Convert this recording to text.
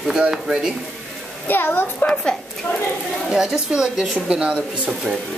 We got it ready. Yeah, it looks perfect. Yeah, I just feel like there should be another piece of bread.